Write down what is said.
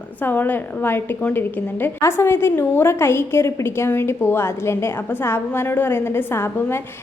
സവാള വഴട്ടിക്കൊണ്ടിരിക്കുന്നുണ്ട്. ആ സമയത്ത് നൂറ കൈ കയറി പിടിക്കാൻ വേണ്ടി പോവുക ആദിലേന്റെ. അപ്പോൾ സാബുമാനോട് പറയുന്നുണ്ട്, സാബുമോൻ